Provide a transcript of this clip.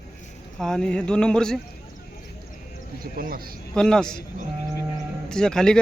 आणि हे दोन नंबरची? तिचे 50. 50. तिच्या खाली.